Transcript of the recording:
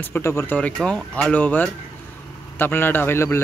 டிரான்ஸ்போர்ட்டை பொறுத்த வரைக்கும் all over Tamil Nadu available.